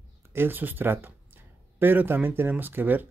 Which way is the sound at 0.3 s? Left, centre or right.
Right.